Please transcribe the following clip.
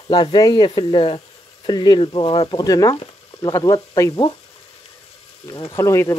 La veille في الليل pour demain، الغدوه طيبوه، خلوه.